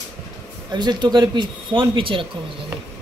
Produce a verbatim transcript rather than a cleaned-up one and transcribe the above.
अभी से तो करे पीछे, फोन पीछे रखो।